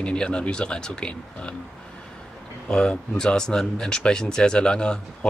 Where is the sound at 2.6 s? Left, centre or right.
Centre.